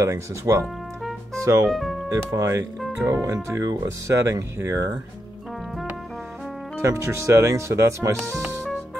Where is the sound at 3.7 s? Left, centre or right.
Right.